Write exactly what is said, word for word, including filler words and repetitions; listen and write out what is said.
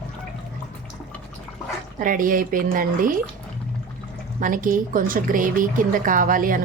Ready అయిపోయిందండి. మనకి కొంచెం గ్రేవీ కింద కావాలి.